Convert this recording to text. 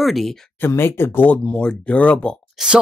to make the gold more durable. So